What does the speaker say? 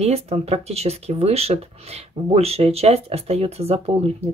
Лист, он практически вышит, большая часть остается заполнить мне.